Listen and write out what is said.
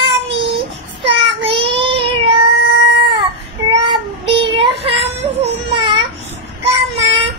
صغيرا. رب ارحمهما كما।